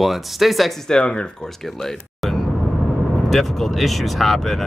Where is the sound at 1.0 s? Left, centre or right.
Centre.